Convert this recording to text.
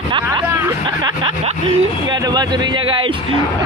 Nggak ada basurinya guys.